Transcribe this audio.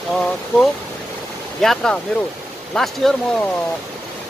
को यात्रा मेरो लास्ट इयर म।